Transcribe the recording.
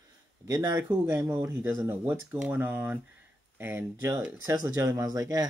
Getting out of cool guy mode, he doesn't know what's going on. And Tesla Jellymon's like,